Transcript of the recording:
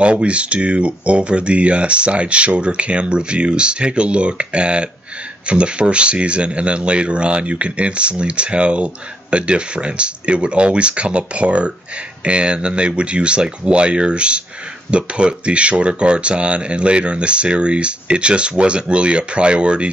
Always do over the side Shouldercam reviews. Take a look at from the first season, and then later on you can instantly tell a difference. It would always come apart, and then they would use like wires to put the shoulder guards on, and later in the series it just wasn't really a priority.